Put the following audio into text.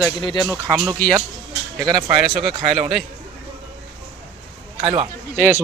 কিন্তু এতিয়ানো খামনো কি ইয়াত, সেইকাৰণে ফ্ৰাইড ৰাইচকে খাই লওঁ দেই। খাই লোৱা।